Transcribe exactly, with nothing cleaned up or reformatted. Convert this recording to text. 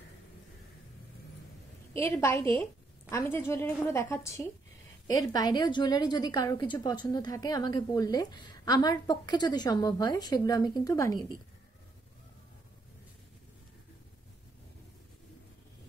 এর বাইরে আমি যে জুয়েলারিগুলো দেখাচ্ছি, এর বাইরেও জুয়েলারি যদি কারোর কিছু পছন্দ থাকে আমাকে বললে, আমার পক্ষে যদি সম্ভব হয় সেগুলো আমি কিন্তু বানিয়ে দিই।